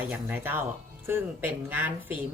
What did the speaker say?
หยังนะเจ้า ซึ่งเป๋นงานฝี